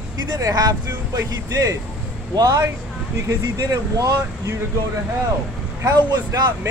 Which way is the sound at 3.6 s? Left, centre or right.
Right.